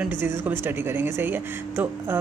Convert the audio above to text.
Disease को भी study करेंगे, सही है। तो।